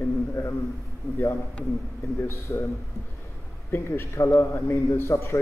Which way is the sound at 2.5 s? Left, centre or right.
Left.